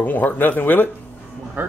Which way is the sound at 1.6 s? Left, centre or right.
Right.